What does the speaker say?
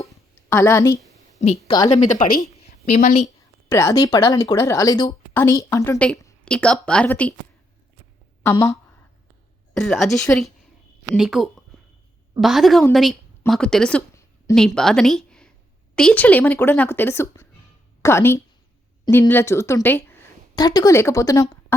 అలా అని మీ కాళ్ళ మీద పడి మిమ్మల్ని ప్రాధేయపడాలని కూడా రాలేదు అని అంటుంటే ఇక పార్వతి, అమ్మా రాజేశ్వరి, నీకు బాధగా ఉందని మాకు తెలుసు, నీ బాధని తీర్చలేమని కూడా నాకు తెలుసు, కానీ నిన్నలా చూస్తుంటే తట్టుకోలేకపోతున్నాం.